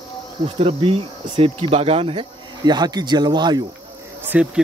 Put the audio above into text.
उस तरफ भी सेब की बागान है। यहाँ की जलवायु सेब के।